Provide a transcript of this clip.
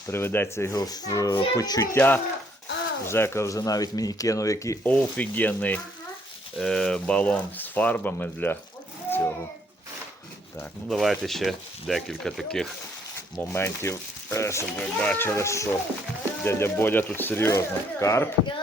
Приведеться його в почуття. Жека вже навіть мені кинув який офігенний балон з фарбами для цього. Так, ну давайте ще декілька таких моментів, щоб ви бачили, що дядя Бодя тут серйозно. Карп.